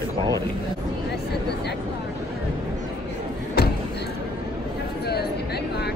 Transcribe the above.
Quality. I said the deck box. The bed box.